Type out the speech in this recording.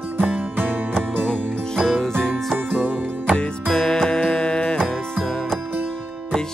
Manche sind sofort ist besser. Ich.